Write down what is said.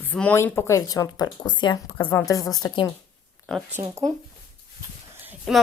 W moim pokoju, widzicie, mam perkusję. Pokazywałam też w ostatnim odcinku. I mam